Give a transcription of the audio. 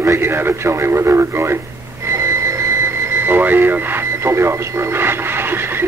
Making Abbott tell me where they were going. Oh, I told the office where I was.